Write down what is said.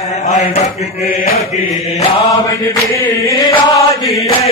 ہائے وقت اخیر آ ونڄ ویرا دی